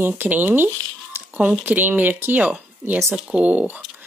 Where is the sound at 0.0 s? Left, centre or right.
Right.